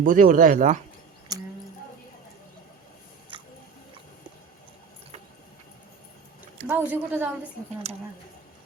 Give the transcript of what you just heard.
एवढं राहिला. भाऊजी कुठं जाऊन दिसले कोणाला?